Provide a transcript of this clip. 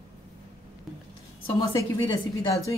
समोसे की भी रेसिपी डालचू।